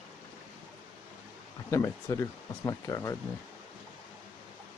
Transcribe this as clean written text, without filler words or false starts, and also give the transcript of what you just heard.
Hát nem egyszerű, azt meg kell hagyni.